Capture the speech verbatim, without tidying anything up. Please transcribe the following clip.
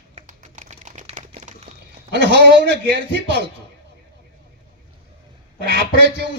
અને હવ હવને ઘેરથી પાળતું. પણ આપણે કેવું?